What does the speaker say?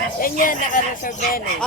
Yan yan, naka-reserve yan eh.